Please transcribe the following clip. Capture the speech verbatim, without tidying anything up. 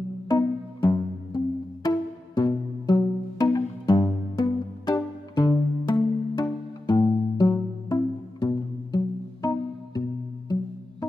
(no speech)